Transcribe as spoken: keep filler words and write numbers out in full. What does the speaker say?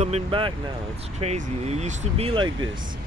Coming back now. It's crazy. It used to be like this.